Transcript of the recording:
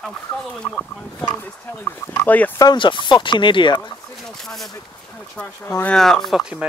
I'm following what my phone is telling me. Well, your phone's a fucking idiot. Well, the signal's kind of trash. Oh yeah, fucking mate.